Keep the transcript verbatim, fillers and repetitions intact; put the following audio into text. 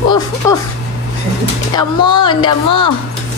ഉഫ് ഉഫ്, എന്റെ അമ്മോ, എന്റെ അമ്മോ.